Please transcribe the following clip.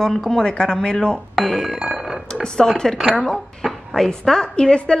Son como de caramelo, salted caramel. Ahí está. Y de este